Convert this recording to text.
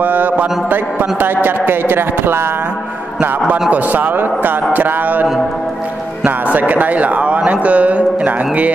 បន្តិច ប៉ុន្តែចាត់គេជ្រះថ្លាណា បុណ្យកុសលកើតច្រើនណា សេចក្តីល្អហ្នឹងគឺណាងា។